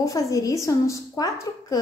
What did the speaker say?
Vou fazer isso nos 4